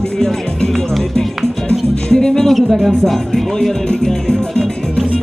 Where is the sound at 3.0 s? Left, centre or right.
Centre.